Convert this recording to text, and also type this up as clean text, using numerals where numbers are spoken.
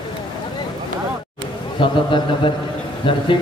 77 number Jersey.